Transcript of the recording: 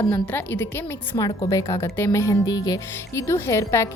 ನಂತರ ಇದಕ್ಕೆ ಮಿಕ್ಸ್ ಮಾಡ್ಕೋಬೇಕಾಗತ್ತೆ ಮೆಹಂದಿಗೆ. ಇದು ಹೇರ್ ಪ್ಯಾಕ್.